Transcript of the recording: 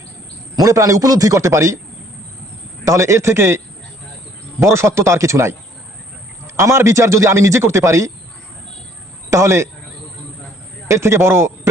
মনে প্রাণে উপলব্ধি করতে পারি, তাহলে এর থেকে বড় সত্য তার কিছু নাই। আমার বিচার যদি আমি নিজে করতে পারি, তাহলে এর থেকে বড়।